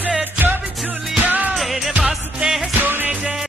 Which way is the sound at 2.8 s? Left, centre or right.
Right.